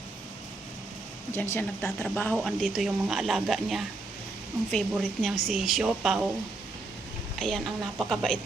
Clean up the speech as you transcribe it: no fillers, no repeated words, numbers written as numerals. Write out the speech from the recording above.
Diyan siya nagtatrabaho. Andito yung mga alaga niya. Ang favorite niya si Siopao. Ayan ang napakabait.